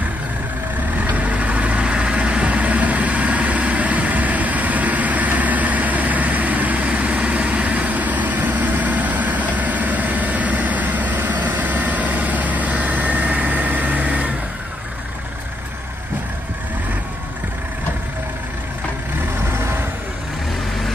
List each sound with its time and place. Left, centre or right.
1.1 s vehicle: right